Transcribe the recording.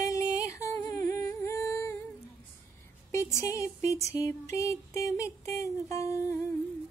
चले हम, पीछे पीछे प्रीत मितवा।